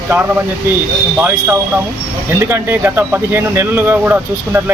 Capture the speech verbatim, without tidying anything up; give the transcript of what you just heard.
కారణమని చెప్పి మేము భావిస్తూ ఉన్నాము. ఎందుకంటే గత పదిహేను నెలలుగా కూడా చూసుకున్నట్లయితే.